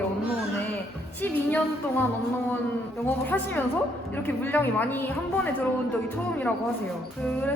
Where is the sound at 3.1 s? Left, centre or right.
Centre.